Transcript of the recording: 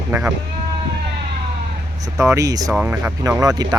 นะครับ Story 2นะครับ พี่น้องรอติดตาม